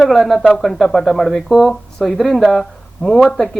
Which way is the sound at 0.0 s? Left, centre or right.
Centre.